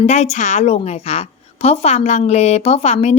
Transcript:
ได้ช้าลงไงคะ เพราะความลังเล เพราะความไม่